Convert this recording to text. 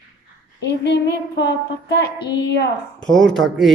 Elimi portakal yiyor. Portak.